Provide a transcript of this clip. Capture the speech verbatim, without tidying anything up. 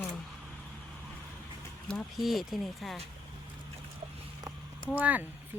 มาพี่ที่นี่ค่ะ พวน